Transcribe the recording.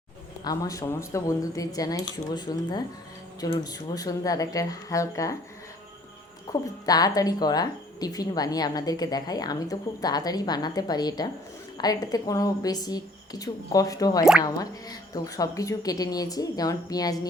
আমার সমস্ত বন্ধুদের জানাই শুভ সন্ধ্যা। চলুন শুভ সন্ধ্যার একটা হালকা খুব তাড়াতাড়ি করা টিফিন বানিয়ে আপনাদেরকে দেখাই। আমি তো খুব তাড়াতাড়ি বানাতে পারি এটা, আর এটাতে কোনো বেশি কিছু কষ্ট হয় না আমার। তো সব কিছু কেটে নিয়েছি, যেমন পেঁয়াজ।